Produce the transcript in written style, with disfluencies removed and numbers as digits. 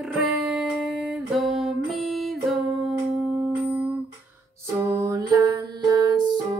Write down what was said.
Re, do, mi, do, sol, la, la, sol.